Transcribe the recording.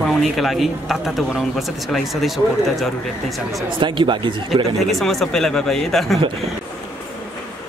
पाउनेको लागि तातो बनाउनुपर्छ, त्यसको लागि सधैँ सपोर्ट त जरुरत नै छँदैछ। Thank you भाग्यजी, thank you so much सबैलाई, बाई बाई है त।